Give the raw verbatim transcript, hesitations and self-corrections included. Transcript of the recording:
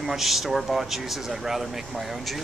Much store-bought juices, I'd rather make my own juice.